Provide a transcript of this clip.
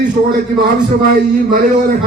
ഷോളയ്ക്കും ആവശ്യമായ ഈ മലയോര.